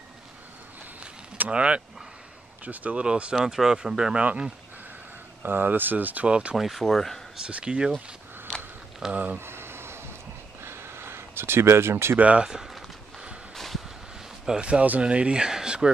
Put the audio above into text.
All right, just a little stone throw from Bear Mountain. This is 1224 Siskiyou. It's a 2-bedroom, 2-bath, about 1,080 square